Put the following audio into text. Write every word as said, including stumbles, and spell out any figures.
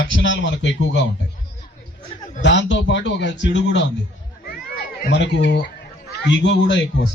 లక్షణాలు మనకు ఎక్కువగా ఉంటాయి. దాంతో పాటు ఒక చెడు కూడా ఉంది, మనకు ఈగో కూడా ఎక్కువ.